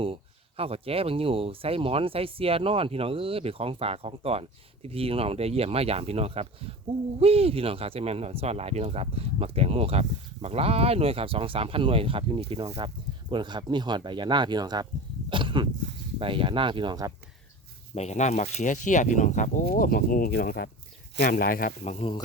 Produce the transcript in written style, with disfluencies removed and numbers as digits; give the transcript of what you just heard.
เฮาก็แจ้บางอยู่ใส่หมอนใส่เสียนอนพี่น้องเอ้ยเป็นของฝากของตอนพี่ๆน้องๆได้เยี่ยมมายามพี่น้องครับอุ้ยพี่น้องครับใช่แม่นอ่อนซ่อนหลายพี่น้องครับหมักแตงโมครับหมักหลายหน่วยครับ2-3 พันหน่วยครับอยู่นี่พี่น้องครับเพื่อนครับมีหอดใบยาหน้าพี่น้องครับ ใบยาหน้าพี่น้องครับ ใบยาหน้าหมักเชียเชียพี่น้องครับโอ้หมักงูพี่น้องครับงามหลายครับหมักงู